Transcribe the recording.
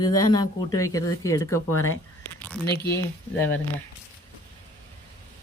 இதுதான் நான் கூட்டு வைக்கிறதுக்கு எடுக்க போகிறேன் இன்றைக்கி. இதை வருங்க.